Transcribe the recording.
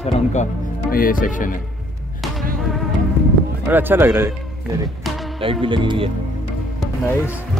सारा उनका ये सेक्शन है और अच्छा लग रहा है, ये लाइट भी लगी हुई है, नाइस।